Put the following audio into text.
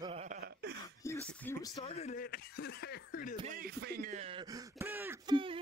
You started it, and I heard it. Big finger! Big finger!